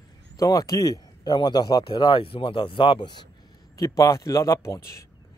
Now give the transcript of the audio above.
Então aqui é uma das laterais, uma das abas que parte lá da ponte.